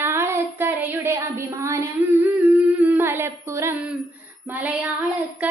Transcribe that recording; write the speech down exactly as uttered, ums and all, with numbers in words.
മലയാളക്കരയുടെ അഭിമാനം മലപ്പുറം, മലയാള.